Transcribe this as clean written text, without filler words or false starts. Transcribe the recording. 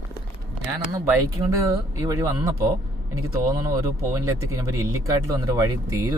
ഞാനന്ന് ബൈക്ക് കൊണ്ട് ഈ വഴി വന്നപ്പോൾ എനിക്ക് തോന്നുന്നു ഒരു പോയിന്റിൽ എത്തിക്കഴിഞ്ഞപ്പോൾ ഒരു ഇല്ലിക്കാട്ടിൽ വന്നിട്ട് വഴി തീരും.